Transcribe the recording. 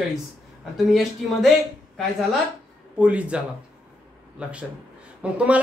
आणि तुम्ही ST मध्ये काय झालात? पोलीस झालात. लक्षात. मग तुम्हाला.